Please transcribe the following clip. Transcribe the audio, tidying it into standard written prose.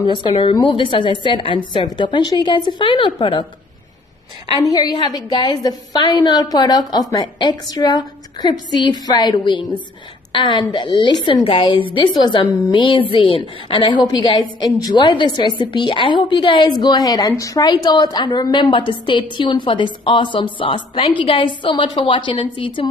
I'm just going to remove this, as I said, and serve it up and show you guys the final product. And here you have it, guys, the final product of my extra crispy fried wings. And listen, guys, this was amazing, and I hope you guys enjoy this recipe. I hope you guys go ahead and try it out, and remember to stay tuned for this awesome sauce. Thank you guys so much for watching, and see you tomorrow.